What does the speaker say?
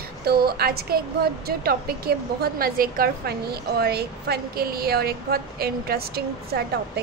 तो आज का एक बहुत जो टॉपिक है बहुत मज़े का और फ़नी और एक फ़न के लिए और एक बहुत इंटरेस्टिंग सा टॉपिक।